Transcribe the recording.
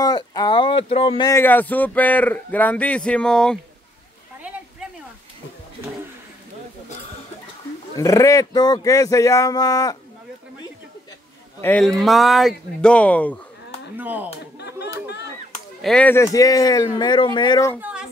A otro mega super grandísimo reto que se llama el Mad Dog. No. Ese sí es el mero mero.